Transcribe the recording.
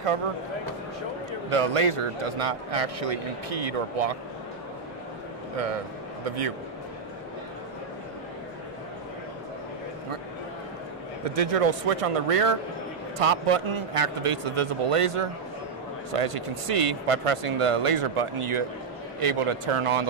Cover, the laser does not actually impede or block the view. The digital switch on the rear, top button activates the visible laser. So as you can see, by pressing the laser button, you're able to turn on the